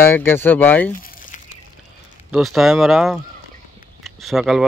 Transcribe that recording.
গেছে ভাই। दोस्त है हमारा। সকালবেলা।